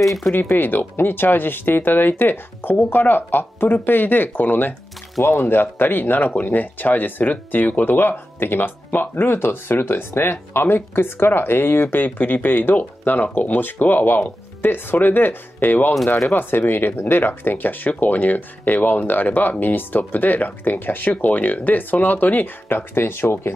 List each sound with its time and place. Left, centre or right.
0.0 s speech: centre
0.3 s speech: left